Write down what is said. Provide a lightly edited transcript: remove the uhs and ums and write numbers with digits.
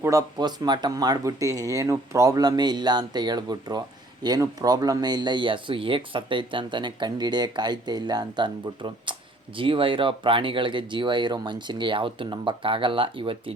ಕೂಡ post mortem ಮಾಡಿಬಿಟ್ಟು ಏನು ಪ್ರಾಬ್ಲಮ್ಮೇ ಇಲ್ಲ ಅಂತ ಹೇಳ್ಬಿಟ್ರು. ಏನು ಪ್ರಾಬ್ಲಮ್ಮೇ ಇಲ್ಲ, ಈ ಹಸು ಹೇಗೆ ಸತ್ತೈತೆ ಅಂತಲೇ ಕಂಡುಹಿಡಿಯೋಕ್ಕಾಯ್ತೇ ಇಲ್ಲ ಅಂತ ಅಂದ್ಬಿಟ್ರು. ಜೀವ ಇರೋ ಪ್ರಾಣಿಗಳಿಗೆ, ಜೀವ ಇರೋ ಮನುಷ್ಯನಿಗೆ ಯಾವತ್ತೂ ನಂಬೋಕ್ಕಾಗಲ್ಲ ಇವತ್ತು.